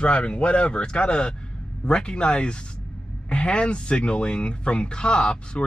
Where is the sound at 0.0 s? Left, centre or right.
Left.